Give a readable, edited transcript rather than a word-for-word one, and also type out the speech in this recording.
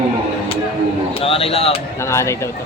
Nanganay lang. Nanganay daw to.